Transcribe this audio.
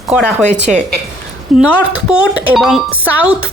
করা হয়েছে। North port এবং সাউথ।